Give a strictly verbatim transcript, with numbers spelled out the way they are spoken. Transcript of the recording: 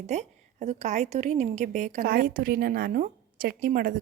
ಅದು ಕಾಯಿ ತುರಿ ನಿಮಗೆ ಬೇಕಾ, ಕಾಯಿ ತುರಿನ ನಾನು ಚಟ್ನಿ ಮಾಡೋದಕ್ಕೆ.